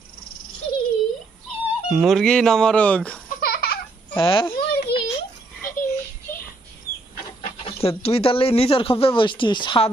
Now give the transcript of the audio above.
মুরগি না মরগ? হ্যাঁ, তুই তাহলে নিচের খোপে বসছিস। ছাদ।